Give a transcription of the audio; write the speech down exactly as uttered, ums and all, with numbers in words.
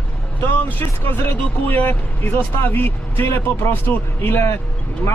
To on wszystko zredukuje i zostawi tyle po prostu, ile ma.